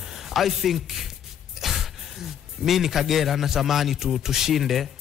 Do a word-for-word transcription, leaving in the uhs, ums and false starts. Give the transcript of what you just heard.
I think mi ni Kagera natamani tu, tushinde.